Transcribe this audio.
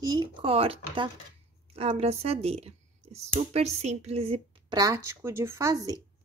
E corta a abraçadeira. É super simples e prático de fazer.